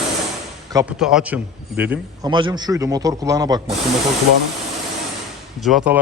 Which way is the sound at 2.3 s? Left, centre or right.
Centre.